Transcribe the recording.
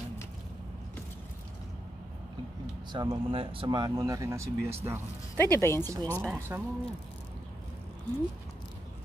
Samahan mo na rin ang sibuyas dahon. Pwede ba yun sibuyas ba? Oo, sama mo yan. Hmm?